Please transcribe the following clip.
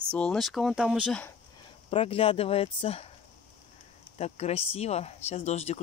Солнышко вон там уже проглядывается. Так красиво. Сейчас дождик.